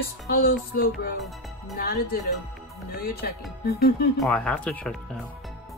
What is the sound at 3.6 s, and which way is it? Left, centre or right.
Speech, left.